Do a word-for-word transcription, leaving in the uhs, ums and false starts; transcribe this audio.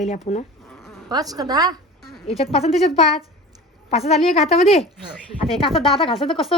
पहिले आपण. पाच का दहा? याच्यात पाच आणि त्याच्यात पाच. पाच झाली एक हातामध्ये. आता एका हातात दहा दहा घासलं तर कसं?